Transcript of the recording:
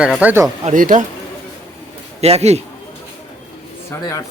টাকা, তাই তো? আর এটা একই? 850।